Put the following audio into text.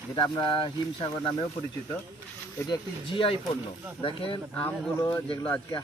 যেটা আমরা হিমসাগর নামেও পরিচিত, এটি একটি জিআই পণ্য। দেখেন আমগুলো যেগুলো আজকে।